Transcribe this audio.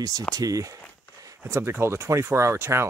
PCT and something called a 24-hour challenge.